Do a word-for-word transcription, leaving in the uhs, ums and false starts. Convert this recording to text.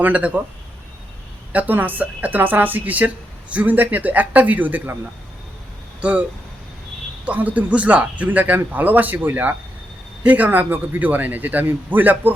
কমেন্টটা দেখো, এত নাচা এত নাচানাচি কিসের? জুবিন দাকে নিয়ে তো একটা ভিডিও দেখলাম না। তো তখন তো তুমি বুঝলা জুবিনদাকে আমি ভালোবাসি বইলা, সেই কারণে আমি ওকে ভিডিও বানাই নাই, যেটা আমি বইলা।